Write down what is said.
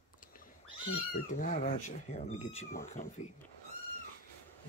You're freaking out, aren't you? Here, let me get you more comfy.